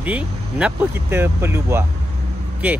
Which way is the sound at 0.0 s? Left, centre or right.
Centre.